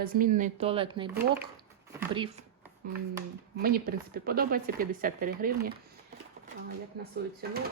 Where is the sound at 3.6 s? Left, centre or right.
Right.